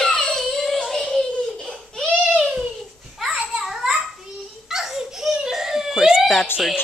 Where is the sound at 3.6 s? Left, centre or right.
Centre.